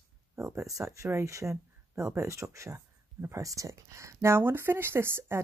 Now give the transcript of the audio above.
A little bit of saturation, a little bit of structure. I'm going to press tick. Now I'm going to finish this.